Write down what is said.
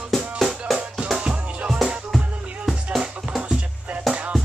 You know I love it when the music's loud, but come on, strip that down.